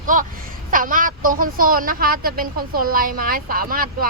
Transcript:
ก็สามารถตรงคอนโซลนะคะ จะเป็นคอนโซลลายไม้สามารถวาง